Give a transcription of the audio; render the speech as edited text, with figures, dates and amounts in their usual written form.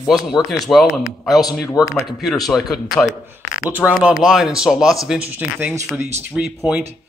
Wasn't working as well, and I also needed to work on my computer, so I couldn't type. Looked around online and saw lots of interesting things for these 3-point